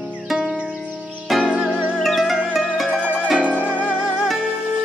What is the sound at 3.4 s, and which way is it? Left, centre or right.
Music, right.